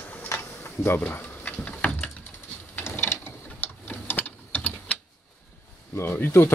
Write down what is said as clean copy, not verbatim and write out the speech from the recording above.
Dobra. No i tutaj.